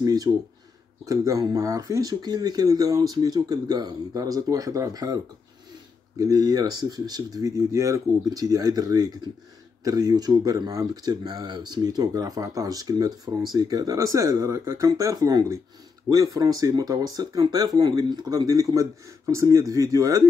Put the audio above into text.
سميتو وكنلقاهم ما عارفينش، وكاين اللي كنلقاهم سميتو كنلقى لدرجة واحد راه بحال هكا قال لي راه شفت فيديو ديالك وبنتي لي عي دري يوتيوبر مع مكتب مع سميتو كرافاطا جوج كلمات français كذا، راه ساهل، راه كنطير في l'anglais، oui français متوسط كنطير في l'anglais. نقدر ندير لكم هاد 500 فيديو هادي.